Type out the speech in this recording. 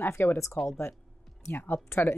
I forget what it's called, but yeah, I'll try to